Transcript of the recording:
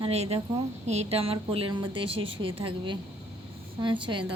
আর এই দেখো, এইটা আমার কোলের মধ্যে এসে শুয়ে থাকবে। আচ্ছা।